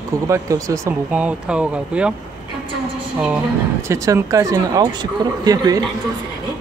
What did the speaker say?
그거밖에 없어서 무궁화호 타고 가고요. 제천까지는 9시 시끄러. 왜 이래?